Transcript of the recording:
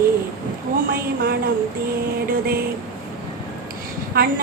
உமை மனம் தேடுதே. அண்ணல்.